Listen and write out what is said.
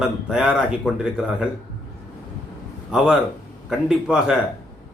தயாராகி கொண்டிருக்கிறார்கள். அவர் கண்டிப்பாக.